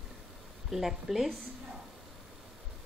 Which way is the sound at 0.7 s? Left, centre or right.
Centre.